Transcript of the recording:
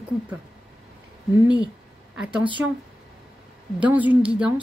Coupe. Mais attention, dans une guidance,